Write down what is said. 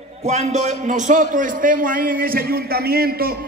Cuando nosotros estemos ahí en ese ayuntamiento,